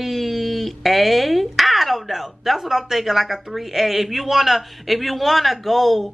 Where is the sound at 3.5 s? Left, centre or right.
Centre.